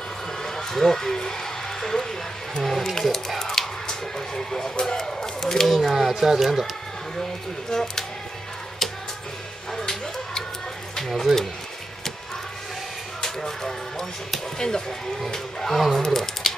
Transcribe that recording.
ドロー。あー、きつい。きついな。チャージエンド。まずいな。エンド。ああ、なるほど。